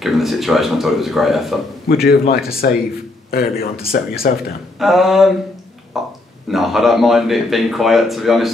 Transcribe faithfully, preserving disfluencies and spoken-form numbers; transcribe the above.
Given the situation, I thought it was a great effort. Would you have liked to save early on to settle yourself down? Um, no, I don't mind it being quiet, to be honest.